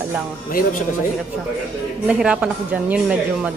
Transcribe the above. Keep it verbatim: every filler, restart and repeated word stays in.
Lang. Mahirap siya kasi? Mahirap siya. Nahirapan ako dyan. Yun medyo.